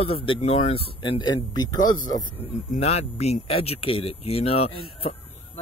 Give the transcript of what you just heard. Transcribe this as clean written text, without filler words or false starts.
Of the ignorance and because of not being educated, you know. And